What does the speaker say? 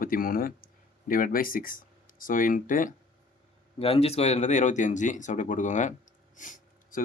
33 divide by 6. So into இங்கே 5 ஸ்கொயர்ன்றது 25. So அப்படியே போட்டுக்கோங்க. ஸோ.